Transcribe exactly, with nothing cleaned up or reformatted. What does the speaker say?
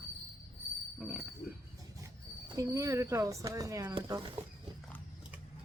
ഇങ്ങനെയാണ്. പിന്നെ ഒരു ട്രൗസർ തന്നെയാണ് കേട്ടോ.